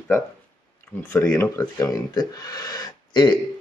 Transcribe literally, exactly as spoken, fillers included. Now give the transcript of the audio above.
Un freno praticamente, e.